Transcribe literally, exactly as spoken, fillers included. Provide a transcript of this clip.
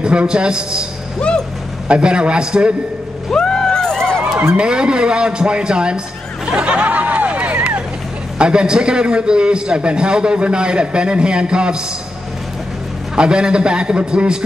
Protests. I've been arrested. Maybe around twenty times. I've been ticketed and released. I've been held overnight. I've been in handcuffs. I've been in the back of a police